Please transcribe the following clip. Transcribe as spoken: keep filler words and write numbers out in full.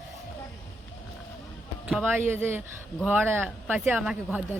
সবাই ওই যে ঘর পাইছে, আমাকে ঘর দেয়।